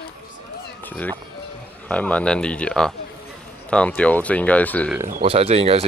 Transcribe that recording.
其实还蛮难理解啊。这样丢，这应该是我猜这应该是。